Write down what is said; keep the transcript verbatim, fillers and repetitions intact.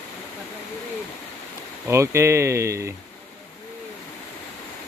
Oke.